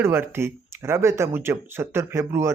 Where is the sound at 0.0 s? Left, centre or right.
Centre.